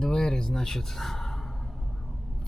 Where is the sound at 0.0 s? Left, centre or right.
Centre.